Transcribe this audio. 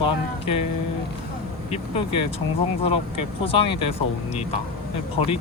함께 이쁘게 정성스럽게 포장이 돼서 옵니다. 버리.